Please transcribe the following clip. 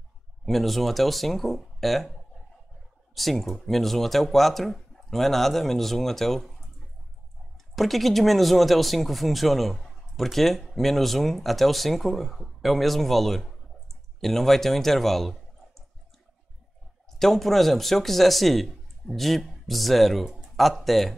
Menos 1 até o 5 é 5. Menos 1 até o 4 não é nada. Menos 1 até o... Por que que de menos 1 até o 5 funcionou? Porque menos 1 até o 5 é o mesmo valor. Ele não vai ter um intervalo. Então, por exemplo, se eu quisesse ir de 0 até